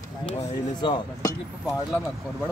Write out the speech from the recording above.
Elisa. ഇപ്പൊ പാടില്ല, ഒരുപാട്.